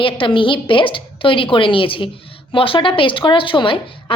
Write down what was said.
একটা মিহি পেস্ট তৈরি করে নিয়েছি। মশলাটা পেস্ট করার সময়।